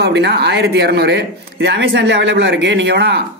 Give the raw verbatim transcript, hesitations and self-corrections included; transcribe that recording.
அப்படின்னா ஆயிரத்தி இரநூறு. இது அமேசான்லேயே அவைலபிளாக இருக்குது. நீங்கள் வேணா.